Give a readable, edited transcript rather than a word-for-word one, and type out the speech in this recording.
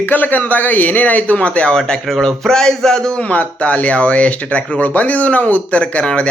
ಇಳಕಲ್ ಕನ್ನದಾಗ ಏನೇನಾಯ್ತು ಮತ್ತು ಯಾವ ಟ್ರ್ಯಾಕ್ಟರ್ಗಳು ಪ್ರೈಸ್ ಅದು ಮತ್ತು ಅಲ್ಲಿ ಯಾವ ಎಷ್ಟು ಟ್ರ್ಯಾಕ್ಟರ್ಗಳು ಬಂದಿದ್ದು, ನಾವು ಉತ್ತರ ಕನ್ನಡದ.